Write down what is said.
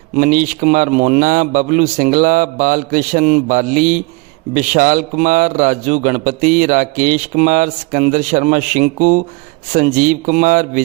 Manish Kumar Mona, Bablu Singla, Bal Krishan Bali, Vishal Kumar, Raju Ganpati, Rakesh Kumar, Sikandar Sharma Shinku, Sanjeev Kumar.